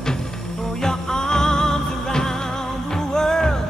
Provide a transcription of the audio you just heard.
Throw your arms around the world.